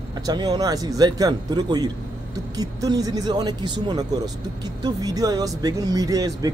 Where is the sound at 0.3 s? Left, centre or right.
Centre.